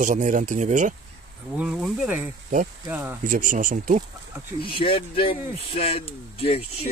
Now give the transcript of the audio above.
Żadnej renty nie bierze? On bierze. Tak? Ja. Gdzie przynoszą tu? 710.